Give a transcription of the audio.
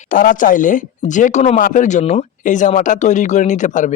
তারা চাইলে যে কোনো মাপের জন্য এই জামাটা তৈরি করে নিতে পারবে।